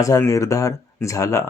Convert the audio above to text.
माझा निर्धार झाला.